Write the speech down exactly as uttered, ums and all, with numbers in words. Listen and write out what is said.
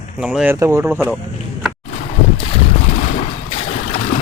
നമ്മൾ നേരത്തെ പോയിട്ടുള്ള സ്ഥലമാണ്.